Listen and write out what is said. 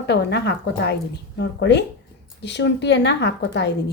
ಟೊಮೊಟೊವನ್ನು ಹಾಕ್ಕೋತಾ ಇದ್ದೀನಿ. ನೋಡ್ಕೊಳ್ಳಿ, ಈ ಶುಂಠಿಯನ್ನು ಹಾಕ್ಕೋತಾ ಇದ್ದೀನಿ.